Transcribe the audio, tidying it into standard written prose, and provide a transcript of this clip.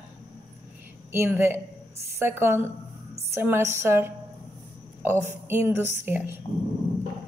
In the second semester of Industrial.